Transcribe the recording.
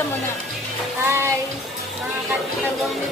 Muna. Hi, mga katita.